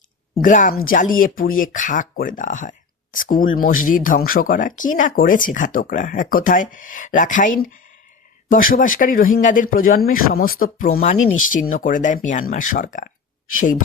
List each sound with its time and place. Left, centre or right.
0.4 s speech: left